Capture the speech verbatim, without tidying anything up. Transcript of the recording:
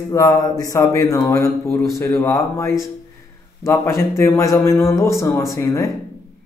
De saber não, olhando por o celular, mas dá pra gente ter mais ou menos uma noção assim, né?